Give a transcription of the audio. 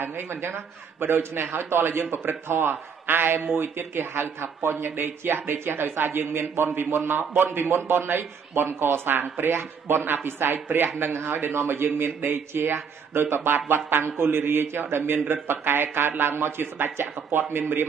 អីមិនអញ្ចឹងណា។ បើដូច្នេះហើយ តើយើងប្រព្រឹត្តធម៌ឯមួយទៀត គេហៅថាបញ្ញដេជះ។ ដេជះដោយសារយើងមានបុណ្យពីមុនមក។ បុណ្យពីមុនបុណ្យអី? បុណ្យកសាងព្រះ បុណ្យអភិសេកព្រះនឹងហើយ ដែលនាំឲ្យយើងមានដេជះ ដោយប្របាទវត្តតាំងគុលរាជ ដែលមានរិទ្ធបកែកើតឡើងមកជាស្ដេចចក្រពត្តិ មានម្រាម